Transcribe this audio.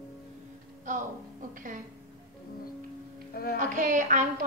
Oh, okay. Okay, I'm going.